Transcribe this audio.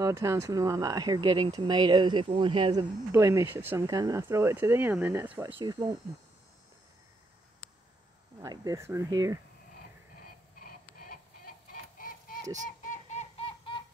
A lot of times when I'm out here getting tomatoes, if one has a blemish of some kind, I throw it to them, and that's what she's wanting. Like this one here. Just.